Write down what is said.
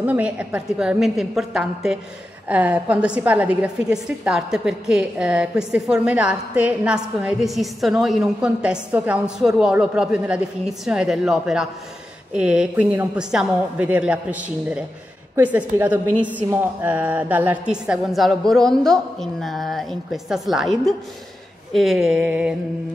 Me è particolarmente importante quando si parla di graffiti e street art, perché queste forme d'arte nascono ed esistono in un contesto che ha un suo ruolo proprio nella definizione dell'opera e quindi non possiamo vederle a prescindere. Questo è spiegato benissimo dall'artista Gonzalo Borondo in questa slide. E,